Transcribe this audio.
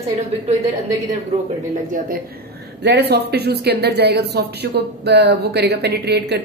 Side of big toe इधर अंदर की तरफ ग्रो करने लग जाता है। ज़ाहिर सॉफ्ट टिश्यूज के अंदर जाएगा तो सॉफ्ट टिश्यू को वो करेगा, पेनिट्रेट।